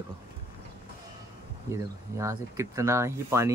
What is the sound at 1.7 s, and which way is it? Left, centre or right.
Speech, centre.